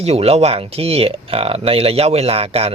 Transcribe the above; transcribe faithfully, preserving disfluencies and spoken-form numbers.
อยู่ระหว่างที่ในระยะเวลาการ